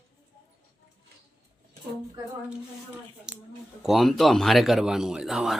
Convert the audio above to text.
કોમ તો અમારે કરવાનું હોય. સવાર.